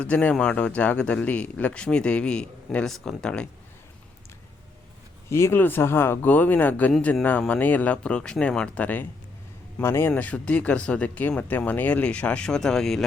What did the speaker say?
ವಿಸರ್ಜನೆ ಮಾಡೋ ಜಾಗದಲ್ಲಿ ಲಕ್ಷ್ಮೀದೇವಿ ನೆಲೆಸ್ಕೊತಾಳೆ. ಈಗಲೂ ಸಹ ಗೋವಿನ ಗಂಜನ್ನು ಮನೆಯೆಲ್ಲ ಪ್ರೋಕ್ಷಣೆ ಮಾಡ್ತಾರೆ, ಮನೆಯನ್ನು ಶುದ್ಧೀಕರಿಸೋದಕ್ಕೆ ಮತ್ತು ಮನೆಯಲ್ಲಿ ಶಾಶ್ವತವಾಗಿ.